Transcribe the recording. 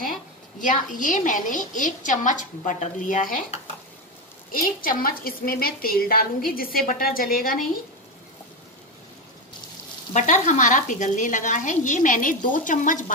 है। या ये मैंने 1 चम्मच बटर लिया है। 1 चम्मच इसमें मैं तेल डालूंगी जिससे बटर जलेगा नहीं। बटर हमारा पिघलने लगा है। ये मैंने 2 चम्मच।